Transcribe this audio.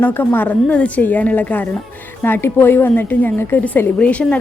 ഒക്കെ മറന്നത് ചെയ്യാനുള്ള കാരണം. നാട്ടിൽ പോയി വന്നിട്ട് ഞങ്ങൾക്കൊരു സെലിബ്രേഷൻ.